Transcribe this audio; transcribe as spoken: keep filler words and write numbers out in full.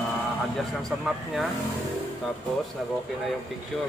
Uh, adjust lang sa map niya. Tapos nag-okay na yung picture.